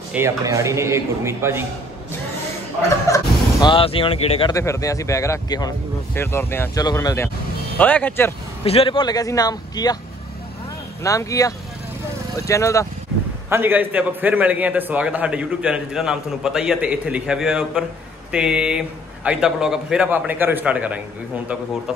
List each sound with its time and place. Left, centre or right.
0.1 s a man's voice: centre
3.1 s a sound: centre
3.6 s speech: left
8.6 s speech: left
11.0 s speech: centre
13.5 s a man's voice: centre